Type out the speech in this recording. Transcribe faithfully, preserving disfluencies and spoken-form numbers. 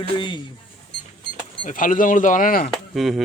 ওই ওই ফালুদা মালুদা বানায় না। হুম হুম।